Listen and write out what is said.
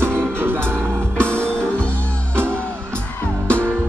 Think about.